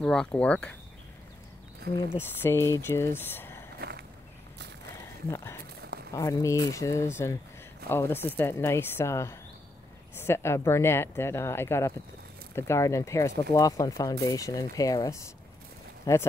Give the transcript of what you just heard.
Rock work. We have the sages, the artemisias, and oh, this is that nice Burnett that I got up at the garden in Paris, McLaughlin Foundation in Paris. That's